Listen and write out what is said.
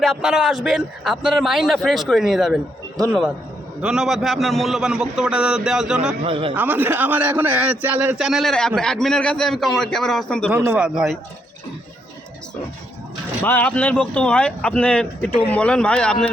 আপনারাও আসবেন, আপনারা মাইন্ডটা ফ্রেশ করে নিয়ে যাবেন। ধন্যবাদ। ধন্যবাদ ভাই আপনার মূল্যবান বক্তব্যটা দেওয়ার জন্য। আমার এখন চ্যানেলের অ্যাডমিনের কাছে আমি ক্যামেরা হস্তান্তর করছি। ধন্যবাদ ভাই। ভাই আপনার বক্তব্য ভাই, আপনি একটু বলেন ভাই, আপনি।